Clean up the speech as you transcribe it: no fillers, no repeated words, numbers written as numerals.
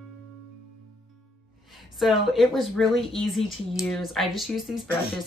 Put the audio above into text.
So it was really easy to use. I just used these brushes.